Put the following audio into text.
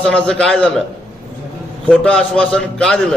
आश्वासनाचं काय झालं? खोटं आश्वासन का दिलं?